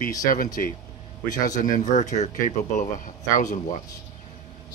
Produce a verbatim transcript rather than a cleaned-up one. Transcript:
B seventy, which has an inverter capable of a thousand watts.